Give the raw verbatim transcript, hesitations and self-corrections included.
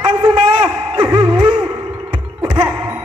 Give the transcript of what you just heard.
อังสุมา